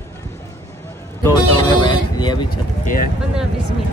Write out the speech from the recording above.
तो ऑटो में बैठ लिया, अभी छत है। 15-20 मिनट।